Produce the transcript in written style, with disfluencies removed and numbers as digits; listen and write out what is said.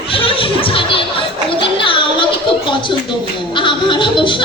হ্যাঁ জানেন, ওদের না আমাকে খুব পছন্দ। আমার অবশ্য।